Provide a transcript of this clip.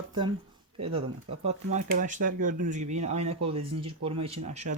Kapattım. Pedalımı kapattım arkadaşlar. Gördüğünüz gibi yine ayna kol ve zincir koruma için aşağıda.